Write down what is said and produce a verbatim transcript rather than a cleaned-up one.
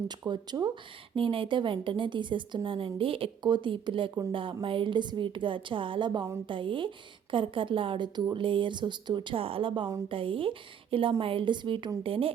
ఉంచుకోవచ్చు. నేనైతే వెంటనే తీసేస్తున్నానండి. ఎక్కువ తీపి లేకుండా మైల్డ్ స్వీట్గా చాలా బాగుంటాయి. కరకరలాడుతూ లేయర్స్ వస్తూ చాలా బాగుంటాయి. ఇలా మైల్డ్ స్వీట్ ఉంటేనే.